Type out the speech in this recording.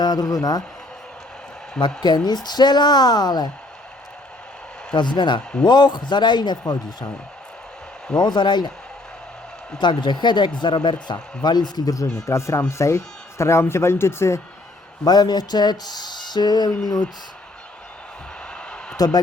Drużyna. McKennie strzela, ale teraz zmiana. Łoch za Reinę wchodzi, szalony. Łoch za Reinę. I także Hedek za Robertsa w walijskiej drużynie. Teraz Ramsey. Starają się Walijczycy. Mają jeszcze 3 minut. Kto